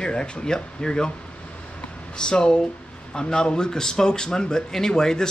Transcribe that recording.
Here, actually, yep, here you go. So I'm not a Lookah spokesman, but anyway, this